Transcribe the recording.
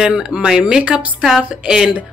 My makeup stuff and